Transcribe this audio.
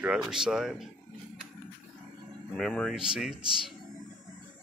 Driver's side, memory seats.